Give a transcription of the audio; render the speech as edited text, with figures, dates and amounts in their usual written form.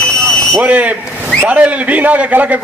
ஒரு கடலில் வீணாக கலக்க.